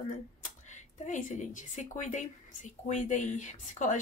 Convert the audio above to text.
Né? Então é isso, gente. Se cuidem, se cuidem psicologicamente.